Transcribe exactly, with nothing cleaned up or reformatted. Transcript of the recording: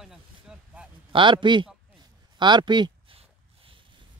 Árpi! Árpi!